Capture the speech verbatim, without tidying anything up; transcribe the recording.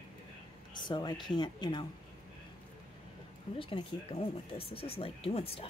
So I can't, you know, I'm just gonna keep going with this. This is like doing stuff.